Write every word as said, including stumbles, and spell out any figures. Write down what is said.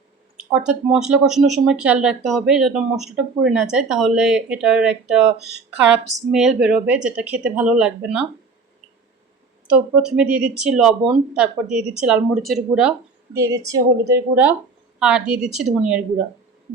অর্থাৎ মশলা কষানোর সময় খেয়াল রাখতে হবে যেন মশলাটা পুড়ে না যায়, তাহলে এটার একটা খারাপ স্মেল বেরোবে যেটা খেতে ভালো লাগবে না। তো প্রথমে দিয়ে দিচ্ছি লবণ, তারপর দিয়ে দিচ্ছি লাল মরিচের গুঁড়া, দিয়ে দিচ্ছি হলুদের গুঁড়া, আর দিয়ে দিচ্ছি ধনিয়ার গুঁড়া।